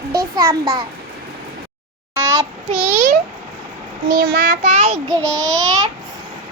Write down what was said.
December. Apple, నిమ్మకాయ, grapes.